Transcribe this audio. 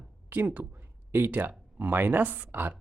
কিন্তু এইটা মাইনাস আর।